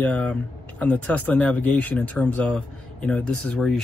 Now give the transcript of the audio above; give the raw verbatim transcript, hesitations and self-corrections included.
Um, on the Tesla navigation in terms of, you know, this is where you